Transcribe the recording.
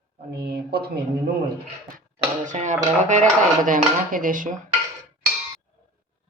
અને કોથમીર અને ડુંગળી. તો હવે ચણા આપણે વઘાર્યા હતા એ બધા એમાં નાખી દઈશું.